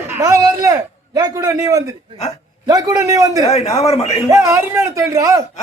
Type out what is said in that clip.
நான் வரல, என் கூட நீ வந்துரு. என் கூட நீ வந்துரு. ஏய், நான் வர மாட்டேன். ஏய், அருமையான தொழில்டா.